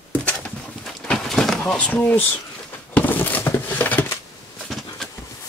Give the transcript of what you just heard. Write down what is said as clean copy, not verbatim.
Parts drawers.